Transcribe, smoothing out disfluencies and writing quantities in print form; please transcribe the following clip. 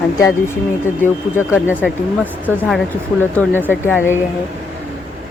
आणि त्या दिवशी मी इथे देवपूजा करण्यासाठी मस्त झाडाची फुलं तोडण्यासाठी आलेली आहे.